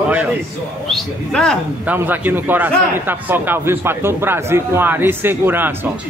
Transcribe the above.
Olha, estamos aqui no coração de Itapipoca ao vivo para todo o Brasil com Ari Segurança, ó.